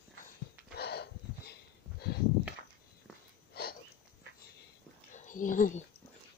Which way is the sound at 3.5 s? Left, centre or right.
Left.